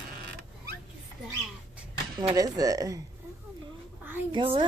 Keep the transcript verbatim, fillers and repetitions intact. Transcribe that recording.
What the heck is that? What is it? I don't know. I'm Go